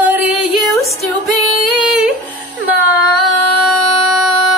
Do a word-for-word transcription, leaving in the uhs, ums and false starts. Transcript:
It used to be mine.